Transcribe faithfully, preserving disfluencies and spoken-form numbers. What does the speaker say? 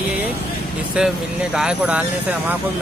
ये इससे मिलने गाय को डालने से हमारे को।